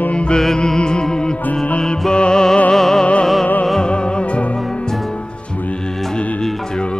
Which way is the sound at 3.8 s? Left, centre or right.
Left.